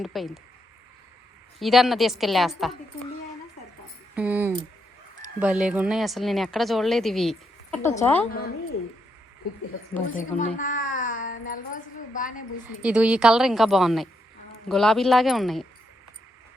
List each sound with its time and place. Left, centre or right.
0.0 s a woman's voice: centre
1.5 s a woman's voice: centre
4.1 s a sound: centre
5.4 s a woman's voice: centre
8.2 s a woman's voice: left
9.9 s a child's voice: left
12.8 s a woman's voice: centre